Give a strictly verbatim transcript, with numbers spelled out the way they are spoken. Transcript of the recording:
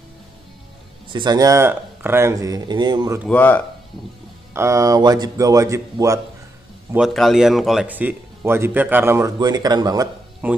Sisanya keren sih. Ini menurut gua uh, wajib gak wajib buat buat kalian koleksi. Wajibnya karena menurut gue ini keren banget.